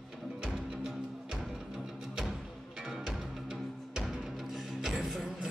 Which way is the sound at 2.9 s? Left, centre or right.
Centre.